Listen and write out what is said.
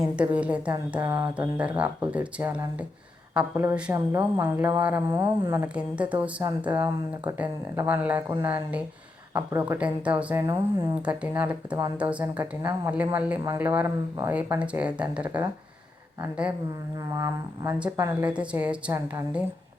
ఎంత వీలైతే అంత తొందరగా అప్పులు తీర్చేయాలండి. అప్పుల విషయంలో మంగళవారము మనకి ఎంత తోస్తే అంత, ఒక 1 lakh ఉన్నాయండి. అప్పుడు ఒక 10,000 కట్టినా లేకపోతే 1,000 కట్టినా మళ్ళీ మళ్ళీ మంగళవారం ఏ పని చేయొద్దు అంటారు కదా, అంటే మంచి పనులు అయితే చేయొచ్చు అంట అండి.